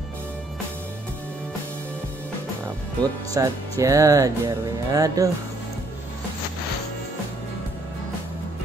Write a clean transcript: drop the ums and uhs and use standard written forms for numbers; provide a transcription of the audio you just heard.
Mabut saja jare, aduh.